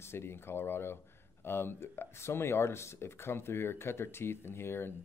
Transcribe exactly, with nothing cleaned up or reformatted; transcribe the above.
City in Colorado. Um, so many artists have come through here, cut their teeth in here, and.